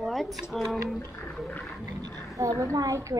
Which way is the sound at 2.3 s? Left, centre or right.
Right.